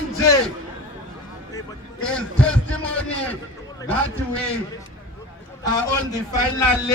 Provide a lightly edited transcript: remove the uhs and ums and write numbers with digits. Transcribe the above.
Nje is testimony that we are on the final.